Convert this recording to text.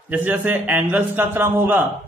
जैसे जैसे एंगल्स का क्रम होगा।